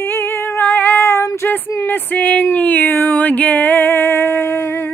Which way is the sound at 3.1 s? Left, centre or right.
Left.